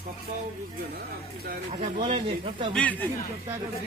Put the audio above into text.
সপ্তাহ বুঝবে না, আপনি ডাইরেক্ট। আচ্ছা বলেন, সপ্তাহ। 20 দিন। 3 সপ্তাহ।